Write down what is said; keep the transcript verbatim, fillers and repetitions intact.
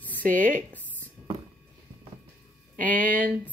Six and